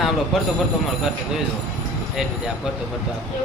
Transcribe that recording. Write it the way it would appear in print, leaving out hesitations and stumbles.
આપણો ફરતો ફરતો અમારો ઘર છે, જોઈ લો. એટલું આ ફરતો ફરતો.